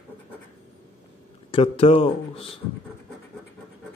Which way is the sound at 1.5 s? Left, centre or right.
Left.